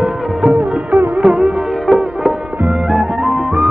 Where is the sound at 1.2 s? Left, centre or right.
Centre.